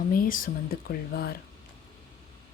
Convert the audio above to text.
சுமந்து கொள்வார்.